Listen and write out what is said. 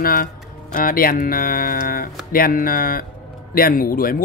Đèn ngủ đuổi muỗi.